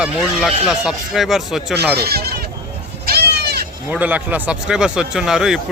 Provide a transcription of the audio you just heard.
3 లక్షల సబ్స్క్రైబర్స్ వచ్చున్నారు. 3 లక్షల సబ్స్క్రైబర్స్ వచ్చున్నారు. ఇప్పుడు.